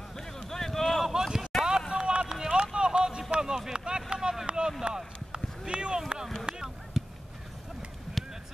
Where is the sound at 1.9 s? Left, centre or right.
Right.